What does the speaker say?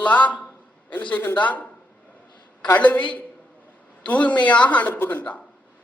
அல்லாஹ் என்ன செய்கின்றான்? கழுவி தூய்மையாக அனுப்புகின்றான்.